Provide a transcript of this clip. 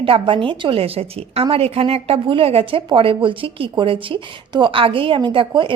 ডাব্বা নিয়ে চলে এসেছি। আমার এখানে একটা ভুল হয়ে গেছে, পরে বলছি কি করেছি। তো আগেই আমি দেখো।